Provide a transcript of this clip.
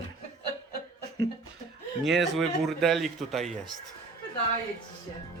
Niezły burdelik tutaj jest. Wydaje ci się.